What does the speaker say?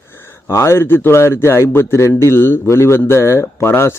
1952இல் வெளிவந்த.